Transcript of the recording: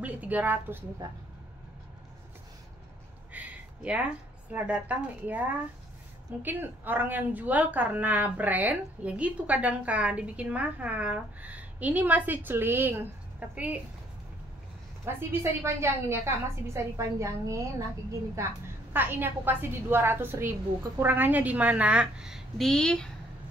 Beli 300 nih, Kak. Ya, setelah datang ya mungkin orang yang jual karena brand ya gitu, kadang Kak dibikin mahal. Ini masih celing, tapi masih bisa dipanjangin ya Kak, masih bisa dipanjangin. Nah, kayak gini Kak. Kak, ini aku kasih di 200.000. Kekurangannya di mana? Di